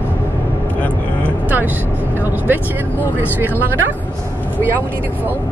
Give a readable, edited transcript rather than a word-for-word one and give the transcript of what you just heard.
En thuis gaan we ons bedje in. Morgen is weer een lange dag. Voor jou in ieder geval.